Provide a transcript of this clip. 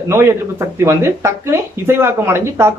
நோய் எதிர்ப்பு சக்தி வந்து டக்குன்னு இசைவாக்கம் அடைஞ்சு தாக்கு.